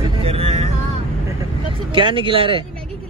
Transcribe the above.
क्या नहीं खिला रहे?